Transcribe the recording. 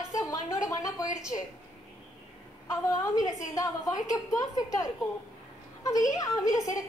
மண்ணோட மண்ணா போயிருச்சு. அவ ஆர்மில சேர்ந்தா அவ வாழ்க்கை பர்ஃபெக்ட்டா இருக்கும். அவ ஏன் ஆர்மில சேர?